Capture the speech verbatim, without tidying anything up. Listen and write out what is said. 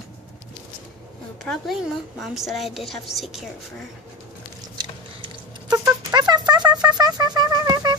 No problema. Mom said I did have to take care of her.